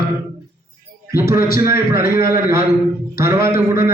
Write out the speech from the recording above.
ఇప్పుడు వచ్చినా ఇప్పుడు అడిగినాలని కాదు, తర్వాత కూడా.